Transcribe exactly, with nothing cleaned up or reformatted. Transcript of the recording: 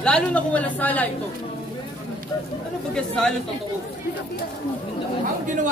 Lalo na kung wala sala ito. Ano ba salang totoo? Ang ginawa